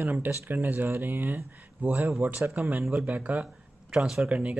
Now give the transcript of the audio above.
हम टेस्ट करने जा रहे हैं वो है व्हाट्सएप का manual backup transfer करने का।